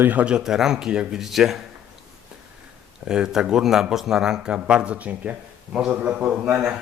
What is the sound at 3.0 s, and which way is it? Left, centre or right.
A man's voice, centre.